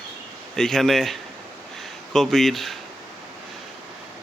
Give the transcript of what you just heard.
এইখানে কবির।